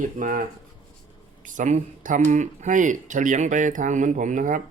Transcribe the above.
มีดมา ทำให้เฉลียงไปทางเหมือนผมนะครับ